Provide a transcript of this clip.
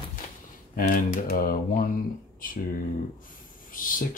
And 1, 2, 6.